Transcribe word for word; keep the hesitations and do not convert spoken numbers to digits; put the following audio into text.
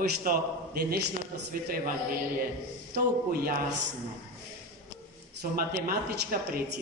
Кој што денешното Свето Евангелие толку јасно, со математичка прецизност,